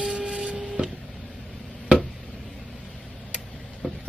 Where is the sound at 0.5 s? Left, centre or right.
Centre.